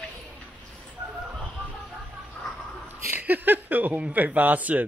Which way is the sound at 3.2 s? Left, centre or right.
Right.